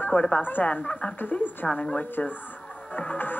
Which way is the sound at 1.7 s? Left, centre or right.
Left.